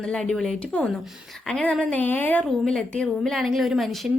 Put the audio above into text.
നല്ല അടിപൊളിയായിട്ട് പോകുന്നു. അങ്ങനെ നമ്മൾ നേരെ റൂമിലെത്തി. റൂമിലാണെങ്കിൽ ഒരു മനുഷ്യൻ.